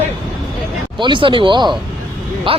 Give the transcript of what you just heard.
ಪೊಲೀಸ ನೀವು?